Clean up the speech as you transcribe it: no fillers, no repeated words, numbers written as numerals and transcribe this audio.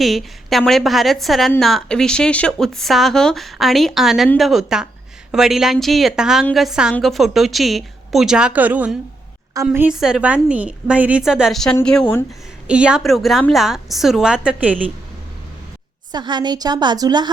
त्यामुळे भारत सरांना विशेष उत्साह आणि आनंद होता. वडिलांची यथांग सांग फोटोची पूजा करून आम्ही सर्वांनी भैरीचं दर्शन घेऊन या प्रोग्रामला सुरुवात केली. सहानेच्या बाजूला.